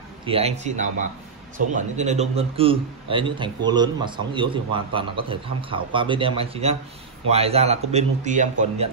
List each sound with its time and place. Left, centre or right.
0.2 s a man's voice: centre